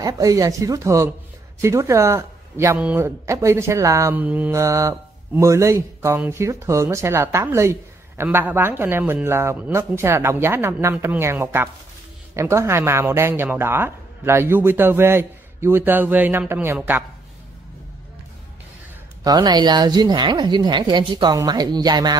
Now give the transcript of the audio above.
FI và Sirius thường. Sirius dòng FI nó sẽ là 10 ly, còn Sirius thường nó sẽ là 8 ly. Em bán cho anh em mình là nó cũng sẽ là đồng giá 500 ngàn một cặp. Em có hai màu, màu đen và màu đỏ, là Jupiter V, Jupiter V 500 ngàn một cặp. Còn cái này là zin hãng nè, zin hãng thì em chỉ còn vài màu.